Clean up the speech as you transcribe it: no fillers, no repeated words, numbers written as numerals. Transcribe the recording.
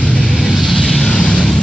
(no speech)